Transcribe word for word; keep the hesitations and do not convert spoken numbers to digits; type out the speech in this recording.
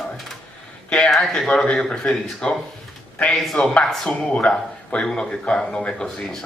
Che è anche quello che io preferisco, Teizo Matsumura, poi uno che ha un nome così,